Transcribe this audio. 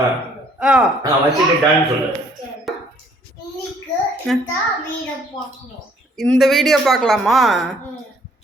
ஆ. வச்சுட்டு டான்னு சொல்லு. இன்னைக்கு இதான் வீட பார்க்கணும். இந்த வீடியோ பார்க்கலாமா? ம்.